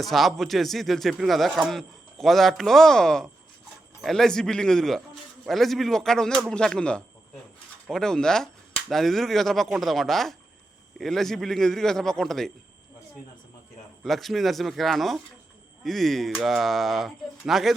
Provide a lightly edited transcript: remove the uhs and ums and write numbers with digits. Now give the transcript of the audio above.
Shop వచ్చేసి తెలిసి చెప్పింది కదా, కోదాట్లో ఎల్ఐసి బిల్డింగ్ ఎదురుగా. ఎల్ఐసి బిల్డింగ్ ఒక్కటే ఉందా, రెండు మూడు సార్లు ఉందా? ఒకటే ఉందా? దాని ఎదురుగా ఇవతల పక్క ఉంటుంది అన్నమాట. ఎల్ఐసి బిల్డింగ్ ఎదురుగా ఇవతల పక్క ఉంటుంది లక్ష్మీ నరసింహ కిరాణం. ఇది నాకైతే.